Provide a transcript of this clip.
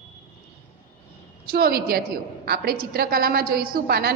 જુઓ વિદ્યાર્થીઓ, આપણે ચિત્રકલામાં જોઈશું પાના.